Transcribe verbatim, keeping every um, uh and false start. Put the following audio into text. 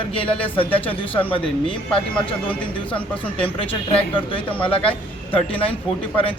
गेलेले सध्याच्या दिवसांमध्ये मी पाठीमागच्या दोन तीन दिवसांपासून टेम्परेचर ट्रॅक करतोय, तर मला काय थर्टी नाईन फोर्टीपर्यंत.